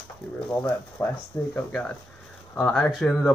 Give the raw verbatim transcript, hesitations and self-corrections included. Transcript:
Get rid of all that plastic. Oh god. Uh, I actually ended up